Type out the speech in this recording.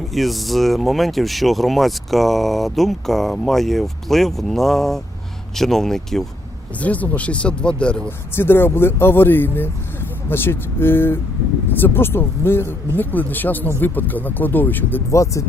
Із моментів, що громадська думка має вплив на чиновників. Зрізано 62 дерева. Ці дерева були аварійні. Значить, це просто ми уникли нещасного випадку на кладовищі, де 20